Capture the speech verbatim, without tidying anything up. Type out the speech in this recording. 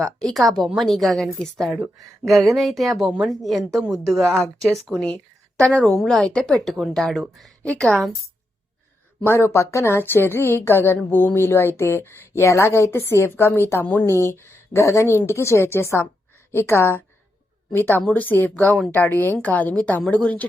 ఇక ఆ బొమ్మని గగన్కి ఇస్తాడు. గగన్ అయితే ఆ బొమ్మని ఎంతో ముద్దుగా హగ్ చేసుకుని తన రూమ్లో అయితే పెట్టుకుంటాడు. ఇక మరో పక్కన చెర్రీ, గగన్, భూమిలు అయితే ఎలాగైతే సేఫ్గా మీ తమ్ముణ్ణి గగన్ ఇంటికి చేర్చేసాం, ఇక మీ తమ్ముడు సేఫ్గా ఉంటాడు, ఏం కాదు, మీ తమ్ముడు గురించి.